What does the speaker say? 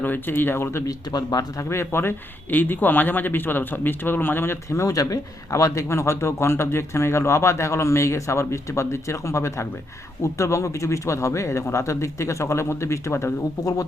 রয়েছে, এই জায়গাগুলোতে বৃষ্টিপাত বাড়তে থাকবে। এরপরে এই দিকেও মাঝে মাঝে বৃষ্টিপাত হবে, বৃষ্টিপাতগুলো মাঝে মাঝে থেমেও যাবে, আবার দেখবেন হয়তো ঘন্টা দুয়েক থেমে গেল, আবার দেখা গেলো মেঘ এসে আবার বৃষ্টিপাত দিচ্ছে, এরকমভাবে থাকবে। উত্তরবঙ্গে কিছু বৃষ্টিপাত হবে। এই দেখুন রাতের দিক থেকে সকালের মধ্যে বৃষ্টিপাত হবে। উপকূলবর্তী।